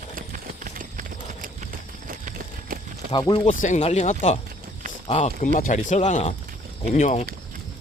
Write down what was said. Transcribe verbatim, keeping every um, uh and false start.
다 굴고 쌩 난리 났다. 아, 금마 잘 있을라나? 공룡.